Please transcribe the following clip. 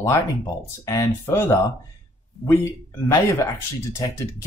Lightning bolts. And further, we may have actually detected